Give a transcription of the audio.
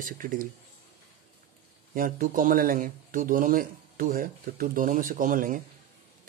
60 degree. यहाँ 2 common ले लेंगे, 2 दोनों में 2 है तो 2 दोनों में से कॉमन लेंगे।